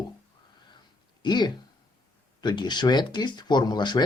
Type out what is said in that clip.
І тоді швидкість, формула швидкості.